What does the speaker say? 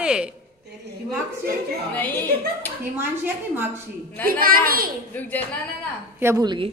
हिमाक्षी नहीं, हिमांशी है कि हिमाक्षी? हिमानी। रुक जा, ना ना ना, या भूल गई।